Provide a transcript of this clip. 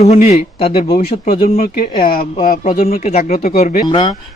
নিয়ে তাদের ভবিষ্যৎ প্রজন্মকে জাগ্রত করবে। আমরা।